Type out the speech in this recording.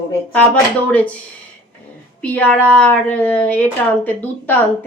আবার দৌড়েছি পেয়ারা আর এটা আনতে, দুধটা আনতে।